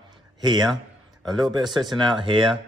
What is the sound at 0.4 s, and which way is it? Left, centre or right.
A man's voice, centre.